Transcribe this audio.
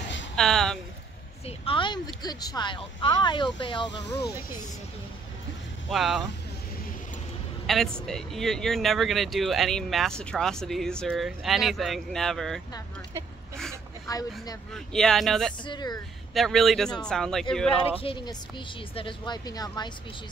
See, I'm the good child. I obey all the rules. Wow. And it's you're never gonna do any mass atrocities or anything. Never. Never. I would never Yeah, no, consider that really doesn't sound like you at all. Eradicating a species that is wiping out my species.